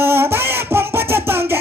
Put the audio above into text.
தாயா பம்பச்சத்தாங்க.